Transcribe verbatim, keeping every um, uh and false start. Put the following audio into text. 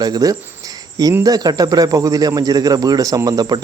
கிடக்குது. இந்த கட்டப்பிராய் பகுதியில் அமைஞ்சிருக்கிற வீடு சம்பந்தப்பட்ட.